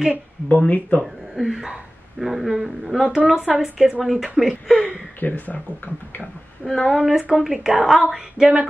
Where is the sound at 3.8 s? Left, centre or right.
Right.